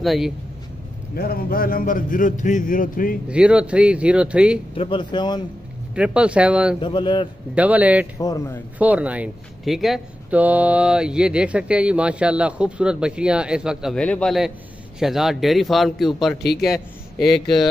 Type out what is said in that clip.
ना जी। मेरा mobile number 0303 0303 777 777 88 88 49। 49। ठीक है, तो ये देख सकते हैं जी, माशाल्लाह खूबसूरत बकरियां इस वक्त अवेलेबल हैं शहजाद डेयरी फार्म के ऊपर। ठीक है, एक।